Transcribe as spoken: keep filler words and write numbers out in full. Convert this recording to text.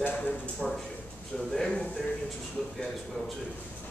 That limited partnership. So they want their interests looked at as well too.